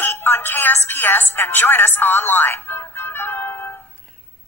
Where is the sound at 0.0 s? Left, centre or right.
Left.